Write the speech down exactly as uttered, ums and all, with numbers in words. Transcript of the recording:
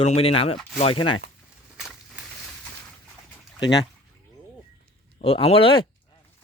ลงไปในน้ำเนี่ยลอยแค่ไหน เป็นไง เออ เอามาเลย